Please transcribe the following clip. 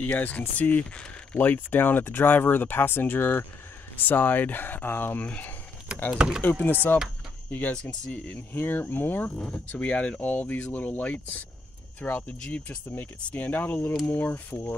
You guys can see lights down at the driver, the passenger side. As we open this up, you guys can see in here more. So we added all these little lights throughout the Jeep just to make it stand out a little more for